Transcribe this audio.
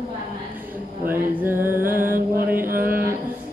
Wa iza quri'al.